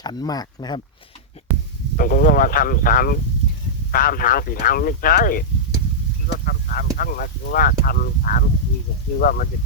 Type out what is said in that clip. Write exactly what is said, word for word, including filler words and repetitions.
ฉันมากนะครับ บางคนก็มาทำสาม สามหางสี่หางไม่ใช่ คือก็ทำสามครั้งหมายถึงว่าทำสามทีก็คือว่ามันจะ